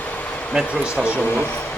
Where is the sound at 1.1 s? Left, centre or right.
Left.